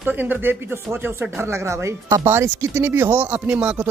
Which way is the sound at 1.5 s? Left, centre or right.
Right.